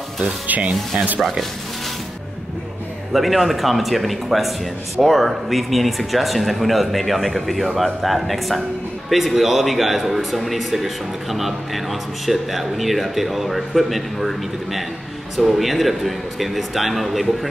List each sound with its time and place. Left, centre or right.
0.2 s speech: right
3.1 s speech: centre